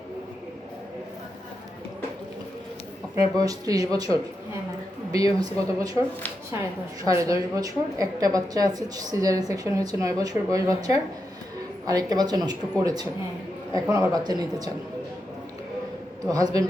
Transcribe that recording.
আপনার বয়স 30 বছর? হ্যাঁ ম্যাম। বিয়ে হয়েছে কত বছর? 10.5। 10.5 বছর। একটা বাচ্চা আছে, সিজারিয়ান সেকশন হয়েছে 9 বছর বয়স বাচ্চার, আরেকটা বাচ্চা নষ্ট করেছেন। হ্যাঁ। এখন আবার বাচ্চা নিতে চান। তো হাজব্যান্ড।